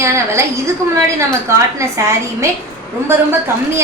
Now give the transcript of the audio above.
விலை. இதுக்கு முன்னாடி நம்ம காட்டின சாரியுமே ரொம்ப ரொம்ப கம்மியாக.